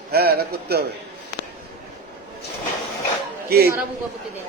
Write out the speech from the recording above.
হ্যাঁ, এটা করতে হবে। কি?